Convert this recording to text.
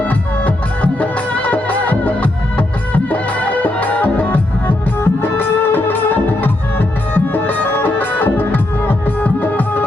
(no speech)